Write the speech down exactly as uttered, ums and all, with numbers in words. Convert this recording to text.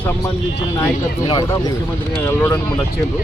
సంబంధించిన నాయకత్వం కూడా ముఖ్యమంత్రి గారు కలవడానికి మొన్న వచ్చిండ్రు.